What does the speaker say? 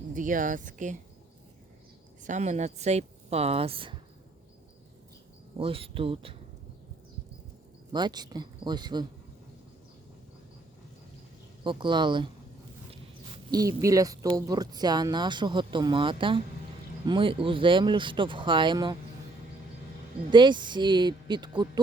В'язки саме на цей паз. Ось тут. Бачите, ось ви поклали. І біля стовбурця нашого томата ми у землю штовхаємо десь під кутом.